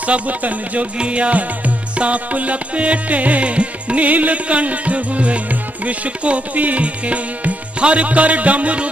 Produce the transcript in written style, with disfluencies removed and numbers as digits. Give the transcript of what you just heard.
सब तन जोगिया सांप लपेटे, नीलकंठ हुए विष को पी के। हर कर डमरू।